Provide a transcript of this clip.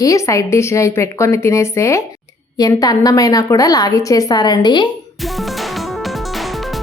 Side డిష్గా ఇది పెట్టుకొని తినేస్తే ఎంత అన్నమైనా కూడా లాగిచ్చేస్తారండి.